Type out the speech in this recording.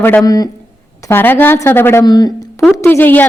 త్వరగా చదవడం, పూర్తి చేయాలి.